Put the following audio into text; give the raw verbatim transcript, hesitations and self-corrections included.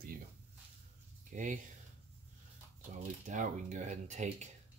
View. Okay, it's all leaked out. We can go ahead and take